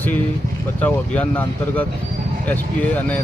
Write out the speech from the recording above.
બચાવ અભિયાનના અંતર્ગત એસપીએ અને